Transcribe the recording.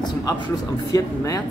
Zum Abschluss am 4. März.